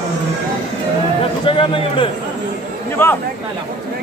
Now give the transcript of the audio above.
ഇവിടെ.